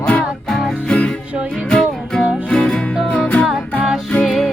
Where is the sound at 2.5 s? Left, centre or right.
Centre.